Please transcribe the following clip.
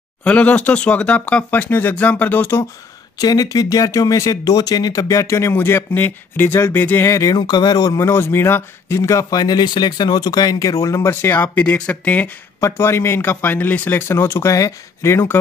Hello दोस्तों, स्वागत है आपका first news exam पर। दोस्तों, चयनित विद्यार्थियों में से दो चयनित अभ्यर्थियों ने मुझे अपने रिजल्ट भेजे हैं, रेणु कंवर और मनोज मीणा, जिनका फाइनली सिलेक्शन हो चुका है। इनके रोल नंबर से आप भी देख सकते हैं, पटवारी में इनका फाइनली सिलेक्शन हो चुका है। रेणु।